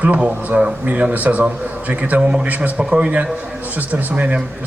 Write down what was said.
Klubu za miniony sezon. Dzięki temu mogliśmy spokojnie, z czystym sumieniem.